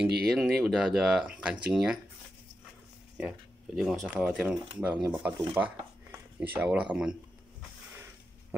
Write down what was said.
Tinggiin nih udah ada kancingnya ya, jadi nggak usah khawatir barangnya bakal tumpah, insya Allah aman.